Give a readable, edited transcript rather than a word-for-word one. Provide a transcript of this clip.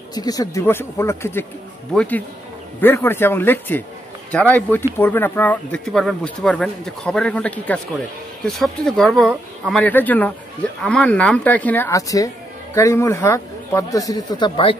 চিকিৎসক দিবস উপলক্ষে যে বইটি বের করেছে এবং লিখছে, যারা এই বইটি পড়বেন আপনারা দেখতে পারবেন, বুঝতে পারবেন যে খবরের ঘন্টা কী কাজ করে। কিন্তু সবচেয়ে গর্ব আমার এটার জন্য যে আমার নামটা এখানে আছে, করিমুল হক, পদ্মশ্রী তথা বাইক।